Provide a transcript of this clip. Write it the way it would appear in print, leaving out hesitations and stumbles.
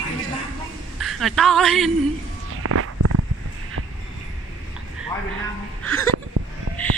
Nói to lên. Có ai Việt Nam không?